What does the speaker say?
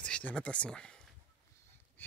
A cisterna tá assim, ó.